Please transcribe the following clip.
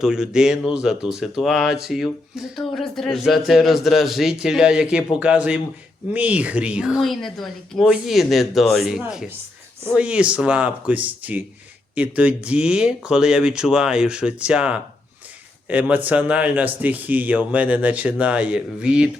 Ту людину, за ту ситуацію, За того раздражителя. За те роздражителя, який показує мій гріх, Мої недоліки. Мої недоліки, Слабість. Мої слабкості. І тоді, коли я відчуваю, що ця емоціональна стихія в мене починає від.